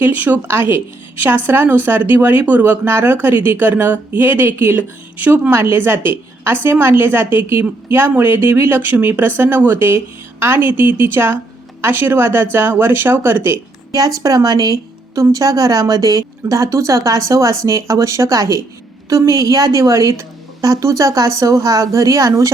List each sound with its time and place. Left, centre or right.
0.0 s a woman's voice: right
14.2 s speech: right